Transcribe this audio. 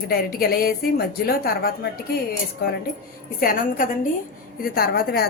డైరెక్ట్గా ఇలా వేసి మధ్యలో తర్వాత మట్టికి వేసుకోవాలండి. ఈ శన ఉంది కదండి, ఇది తర్వాత.